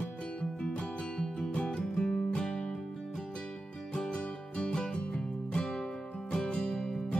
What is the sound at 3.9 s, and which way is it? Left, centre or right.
Music, centre.